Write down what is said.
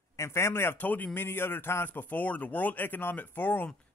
And family, I've told you many other times before, the World Economic Forum